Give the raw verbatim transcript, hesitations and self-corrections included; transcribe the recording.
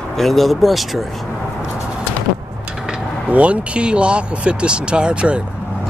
And another brush tray. One key lock will fit this entire trailer.